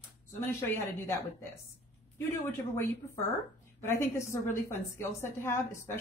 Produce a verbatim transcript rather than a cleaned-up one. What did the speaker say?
So I'm gonna show you how to do that with this. You do it whichever way you prefer, but I think this is a really fun skill set to have, especially